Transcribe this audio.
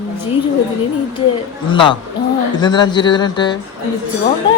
5:20 എണീറ്റ്. ഇന്നാ? ഇന്നെന്തിനാ 5:20 എണീറ്റ്? കുളിച്ചു പോണ്ടേ?